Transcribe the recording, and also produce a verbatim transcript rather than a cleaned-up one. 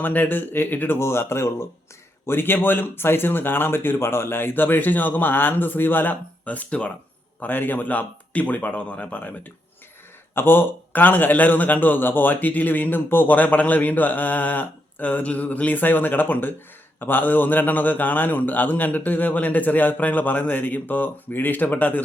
കമൻറ്റായിട്ട് ഇട്ടിട്ട് പോവുക, അത്രയേ ഉള്ളൂ. ഒരിക്കൽ പോലും സഹിച്ചിരുന്ന് കാണാൻ പറ്റിയ ഒരു പടമല്ല. ഇതപേക്ഷിച്ച് നോക്കുമ്പോൾ ആനന്ദ് ശ്രീബാല ബെസ്റ്റ് പടം, പറയാതിരിക്കാൻ പറ്റില്ല. അടിപൊളി പടമെന്ന് പറയാൻ പറയാൻ പറ്റും. അപ്പോൾ കാണുക, എല്ലാവരും ഒന്ന് കണ്ടു നോക്കുക. അപ്പോൾ ഒ ടി ടിയിൽ വീണ്ടും ഇപ്പോൾ കുറേ പടങ്ങൾ വീണ്ടും റിലീസായി വന്ന് കിടപ്പുണ്ട്. അപ്പോൾ അത് ഒന്ന് രണ്ടെണ്ണമൊക്കെ കാണാനുമുണ്ട്. അതും കണ്ടിട്ട് ഇതേപോലെ എന്റെ ചെറിയ അഭിപ്രായങ്ങൾ പറയുന്നതായിരിക്കും. ഇപ്പോൾ വീഡിയോ ഇഷ്ടപ്പെട്ടാൽ.